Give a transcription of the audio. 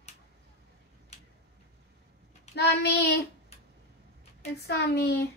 Not me. It's not me.